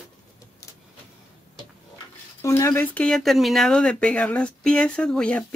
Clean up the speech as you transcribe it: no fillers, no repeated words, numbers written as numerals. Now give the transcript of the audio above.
Una vez que haya terminado de pegar las piezas, voy a